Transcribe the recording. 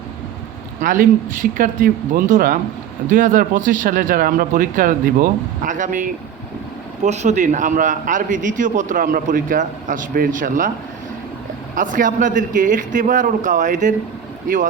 আলিম শিক্ষার্থী বন্ধুরা, 2025 সালে যারা আমরা পরীক্ষা দিব, আগামী পরশু দিন আমরা আরবি দ্বিতীয় পত্র আমরা পরীক্ষা আসবে ইনশাল্লাহ। আজকে আপনাদেরকে ইখতিবারুল কাওয়াইদের এই।